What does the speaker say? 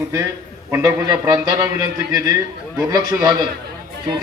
होते. पंढरपूरच्या प्रांतांना विनंती केली, दुर्लक्ष झालं. शेवटी.